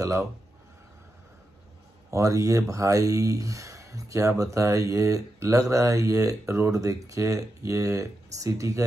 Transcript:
चलाओ। और ये भाई क्या बताए, ये लग रहा है ये रोड देख के ये सिटी का।